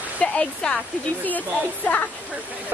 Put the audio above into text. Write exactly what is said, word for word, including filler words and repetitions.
The egg sac. Did you see its egg sac? Perfect.